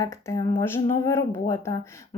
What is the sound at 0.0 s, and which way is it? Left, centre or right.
A woman's voice, centre.